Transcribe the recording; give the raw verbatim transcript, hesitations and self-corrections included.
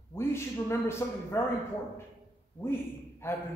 We should remember something very important. We have been